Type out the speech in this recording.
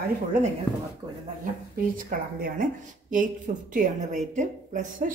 Sari full നിങ്ങൾക്ക് work വരും. നല്ല പീച്ച് കളറിന്റെയാണ്. 850 ആണ് റേറ്റ്. പ്ലസ്.